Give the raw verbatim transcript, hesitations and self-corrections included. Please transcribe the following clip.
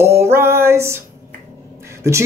All rise. The Chief.